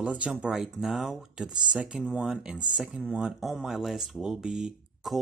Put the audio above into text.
Let's jump right now to the second one, and second one on my list will be